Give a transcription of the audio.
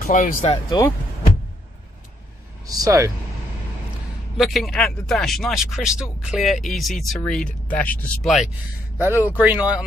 Close that door. So, looking at the dash, nice crystal clear, easy to read dash display. That little green light on